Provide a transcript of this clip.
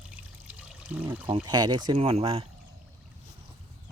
ของแท้ได้เส้นงอนว่า